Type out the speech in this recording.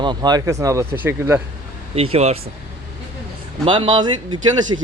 Tamam, harikasın abla, teşekkürler. İyi ki varsın. Ben mağazayı, dükkanı da çekeyim.